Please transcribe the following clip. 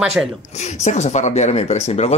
Macello. Sai cosa fa arrabbiare me, per esempio? La